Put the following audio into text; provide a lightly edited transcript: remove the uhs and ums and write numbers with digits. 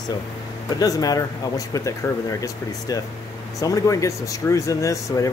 But it doesn't matter. Once you put that curve in there, it gets pretty stiff. So I'm going to go ahead and get some screws in this so that